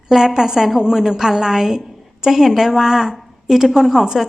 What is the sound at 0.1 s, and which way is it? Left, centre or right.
A woman's voice, centre.